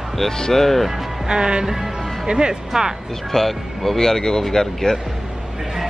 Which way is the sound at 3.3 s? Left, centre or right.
Centre.